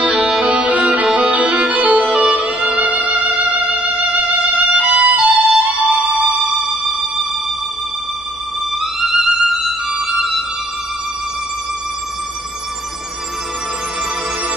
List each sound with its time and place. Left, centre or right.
0.0 s music: right
6.7 s music: centre
8.7 s music: centre